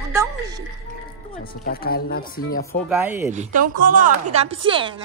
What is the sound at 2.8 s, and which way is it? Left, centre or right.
Speech, centre.